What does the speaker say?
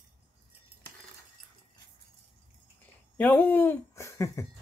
야옹!